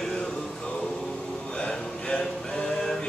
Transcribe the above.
Go and get married.